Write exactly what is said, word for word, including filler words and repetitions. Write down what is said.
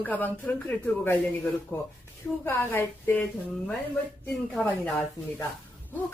가방 트렁크를 들고 가려니 그렇고 휴가 갈 때 정말 멋진 가방이 나왔습니다. 어,